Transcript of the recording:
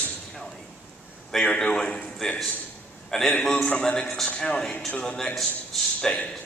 County, they are doing this. And then it moved from the next county to the next state.